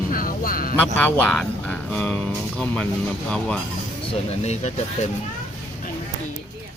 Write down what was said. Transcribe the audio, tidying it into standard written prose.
มะพร้าวหวาน อ๋อข้าวมันมะพร้าวหวาน ส่วนอันนี้ก็จะเป็น